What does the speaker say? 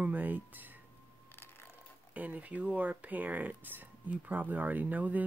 And if you are a parent, you probably already know this.